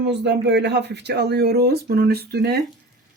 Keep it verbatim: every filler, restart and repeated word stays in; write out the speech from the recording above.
Muzdan böyle hafifçe alıyoruz bunun üstüne.